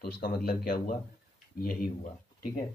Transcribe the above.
तो उसका मतलब क्या हुआ, यही हुआ, ठीक है।